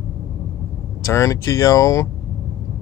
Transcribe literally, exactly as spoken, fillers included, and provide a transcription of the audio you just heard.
Turn the key on.